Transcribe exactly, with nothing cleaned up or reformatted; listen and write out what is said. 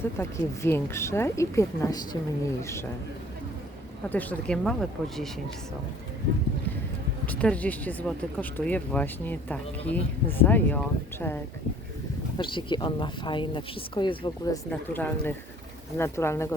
Takie większe i piętnaście mniejsze. A to jeszcze takie małe po dziesięć są. czterdzieści złotych kosztuje właśnie taki zajączek. Zobaczcie, jaki on ma fajne. Wszystko jest w ogóle z naturalnych, z naturalnego.